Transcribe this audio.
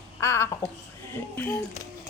Ow.